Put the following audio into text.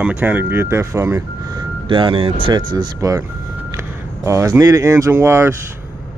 Mechanic did that for me down in Texas, but it's needed engine wash.